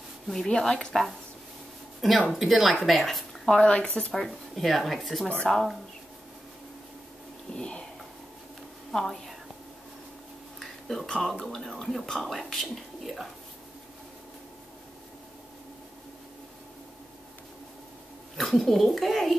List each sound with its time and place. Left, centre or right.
0.3 s a woman's voice: centre
2.0 s speech: centre
7.5 s speech: centre
8.9 s a woman's voice: centre
10.6 s a sound: centre
11.4 s speech: centre
18.4 s speech: centre